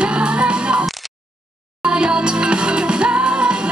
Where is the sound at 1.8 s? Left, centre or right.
Right.